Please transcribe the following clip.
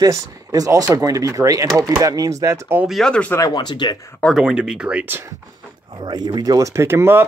This is also going to be great, and hopefully that means that all the others that I want to get are going to be great. All right, here we go. Let's pick him up.